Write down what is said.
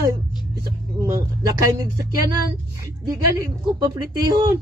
Nakay mig sakyanan. Di gani ko paplitihon.